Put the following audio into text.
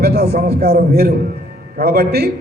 సంస్కారం వేరు. కాబట్టి.